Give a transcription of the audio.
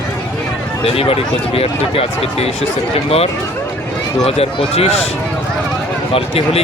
দেবীবাড়ি কোচবিহার থেকে আজকে 23শে সেপ্টেম্বর 2025। কালকে হলেই।